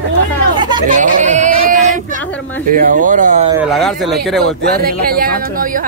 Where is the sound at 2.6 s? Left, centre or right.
Right.